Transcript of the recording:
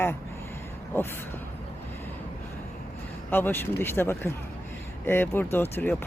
Of. Hava şimdi işte bakın. Burada oturuyor.